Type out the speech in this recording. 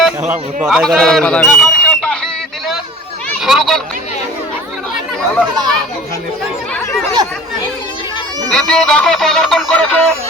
কথায় কথায় ভুল করে। রেফারি সাহেব বাঁশি দিলেন, শুরু কর। দ্বিতীয় ধাপে পদার্পণ করেছে।